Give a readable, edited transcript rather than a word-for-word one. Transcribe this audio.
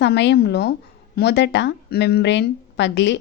సమయంలో మొదట మెంబ్రేన్ పగిలి.